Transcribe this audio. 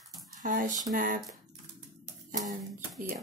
hash map, and yeah.